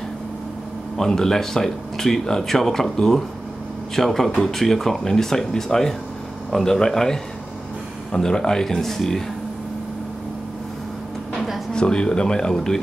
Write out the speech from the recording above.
On the left side, 12 o'clock to 12 o'clock to 3 o'clock. Then this side, this eye, on the right eye, on the right eye you can see. Sorry, never mind, I will do it.